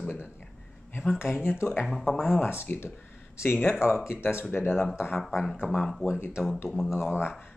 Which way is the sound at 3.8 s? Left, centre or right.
Left.